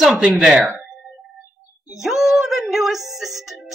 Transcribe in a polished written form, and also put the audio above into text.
Something there. You're the new assistant.